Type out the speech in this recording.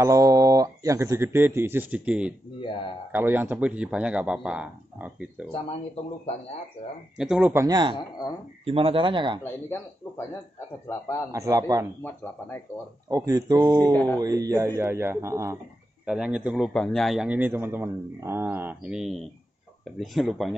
Kalau yang gede-gede diisi sedikit. Iya. Kalau yang sempit diisi banyak nggak apa-apa. Oh gitu. Sama ngitung lubangnya aja. Ngitung lubangnya. Heeh. Gimana caranya, Kang? Lah ini kan lubangnya ada 8. Ada 8. Muat 8 ekor. Oh gitu. Iya. Heeh. Dan yang ngitung lubangnya yang ini teman-teman. Nah, ini. Jadi lubangnya.